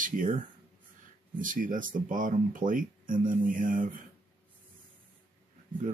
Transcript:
Here, you see that's the bottom plate, and then we have good